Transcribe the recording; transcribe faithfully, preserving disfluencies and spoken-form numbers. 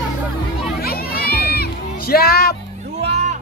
Siap. Dua.